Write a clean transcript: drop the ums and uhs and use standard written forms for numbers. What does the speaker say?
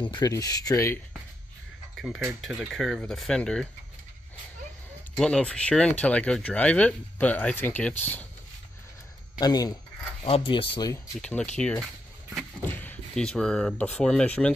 Pretty straight compared to the curve of the fender. Won't know for sure until I go drive it, but I think it's, I mean, obviously, you can look here. These were before measurements.